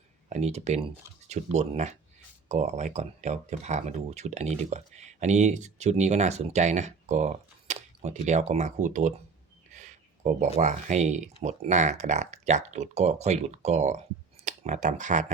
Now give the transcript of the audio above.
อันนี้จะเป็นชุดบนนะ ก็เอาไว้ก่อนเดี๋ยวจะพามาดูชุดอันนี้ดีกว่า อันนี้ชุดนี้ก็น่าสนใจนะ ก็ งวดที่แล้วก็มาคู่โต๊ด ก็บอกว่าให้หมดหน้ากระดาษจากหลุดก็ค่อยหลุดก็ มาตามคาดนะ